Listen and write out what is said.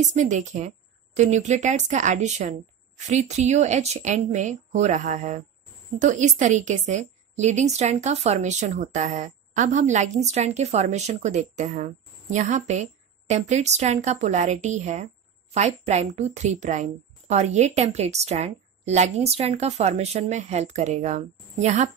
इसमें देखें तो न्यूक्लियोटाइड्स का addition free 3OH and में हो रहा है। तो इस तरीके से लीडिंग स्ट्रैंड का फॉर्मेशन होता है। अब हम लैगिंग स्ट्रैंड के फॉर्मेशन को देखते हैं। यहाँ पे टेम्पलेट स्ट्रैंड का पोलैरिटी है 5 prime to 3 prime और ये template strand lagging strand का फॉर्मेशन में हेल्प करेगा। यहाँ।